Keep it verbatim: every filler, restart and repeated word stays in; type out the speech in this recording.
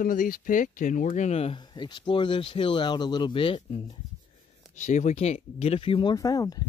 Some of these picked, and we're gonna explore this hill out a little bit and see if we can't get a few more found.